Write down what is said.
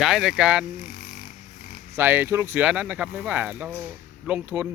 ใช้ในการ ใส่ชุดลูกเสือนั้นนะครับ ไม่ว่าเราลงทุน